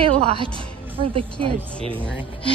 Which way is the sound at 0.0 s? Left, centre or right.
Centre.